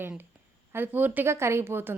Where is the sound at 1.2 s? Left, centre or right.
Right.